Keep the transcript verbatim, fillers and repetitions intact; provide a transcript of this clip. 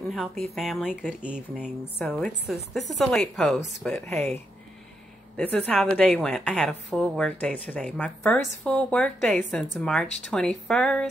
And healthy family, good evening. So it's this, this is a late post, but hey, this is how the day went. I had a full work day today. My first full work day since March twenty-first.